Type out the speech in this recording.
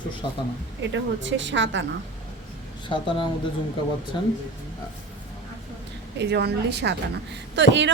7 আনা। এটা হচ্ছে 7 আনা। 7 আনার মধ্যে ঝুমকা পাচ্ছেন। এই যে অনলি 7 আনা। তো।